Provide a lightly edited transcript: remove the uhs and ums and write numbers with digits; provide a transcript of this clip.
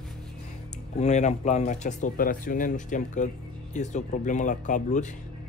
Cum nu era în plan această operațiune, nu știam că este o problemă la cabluri.